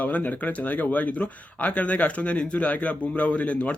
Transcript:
ಅವರ ನಡ್ಕೊಂಡು ಚೆನ್ನಾಗಿ ಹೋಗಿದ್ರು. ಆ ಕಾರಣದಾಗಿ ಅಷ್ಟೊಂದೇನು ಇಂಜುರಿ ಆಗಿಲ್ಲ ಬುಮ್ರಾ ಅವರು ಇಲ್ಲಿ. ನೋಡ್ತಾ.